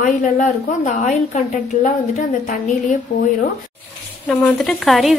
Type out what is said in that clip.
ஆயிலெல்லாம் இருக்கும். அந்த ஆயில் கண்டென்ட்லாம் வந்துட்டு அந்த தண்ணியிலேயே போயிடும். நம்ம வந்துட்டு கறி